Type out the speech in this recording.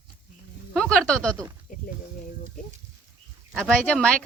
શું કરતો હતો તું? એટલે જ હવે આવ્યો કે. આ ભાઈ જે માઇક.